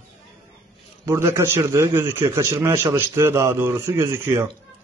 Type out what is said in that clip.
Burada kaçırdığı gözüküyor. Kaçırmaya çalıştığı daha doğrusu gözüküyor.